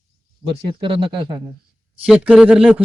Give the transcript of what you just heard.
बरं, शेतकऱ्यांना काय सांगा? शेतकरी तर लय खुश.